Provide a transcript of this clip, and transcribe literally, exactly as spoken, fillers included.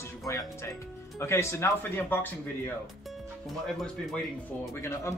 You probably have to take. Okay, so now for the unboxing video. From what everyone's been waiting for, we're gonna